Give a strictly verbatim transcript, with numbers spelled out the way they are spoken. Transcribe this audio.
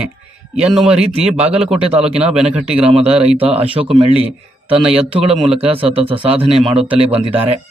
ಎನ್ನುವ ರೀತಿ ಬಾಗಲಕೋಟೆ ತಾಲೂಕಿನ ಬೆನಕಟ್ಟಿ ಗ್ರಾಮದ ರೈತ ಅಶೋಕ್ ಮೆಳ್ಳಿ ತನ್ನ ಎತ್ತುಗಳ ಮೂಲಕ ಸತತ ಸಾಧನೆ ಮಾಡುತ್ತಲೇ ಬಂದಿದ್ದಾರೆ.